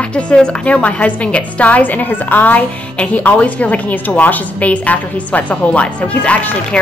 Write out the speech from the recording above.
Practices. I know my husband gets styes in his eye and he always feels like he needs to wash his face after he sweats a whole lot. So he's actually